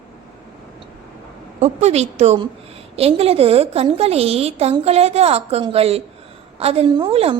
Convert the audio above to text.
ஒப்புவித்தோம். எங்களது கண்களை தங்களது ஆக்குங்கள். அதன் மூலம்.